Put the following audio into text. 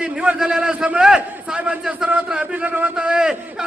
निवड झालेला असल्यामुळे साहेबांचे सर्वत्र अभिनंदन होत आहे.